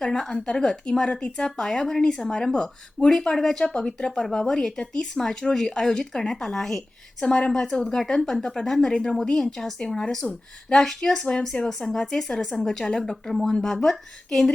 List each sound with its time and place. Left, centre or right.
0.0 s speech: centre